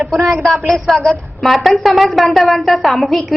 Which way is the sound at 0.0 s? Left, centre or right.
Centre.